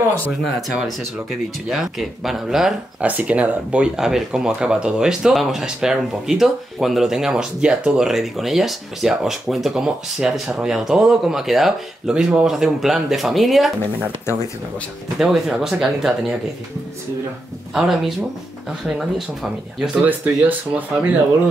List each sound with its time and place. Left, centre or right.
0.6 s speech: centre
3.0 s speech: centre
15.1 s speech: centre
17.7 s speech: centre
20.1 s speech: right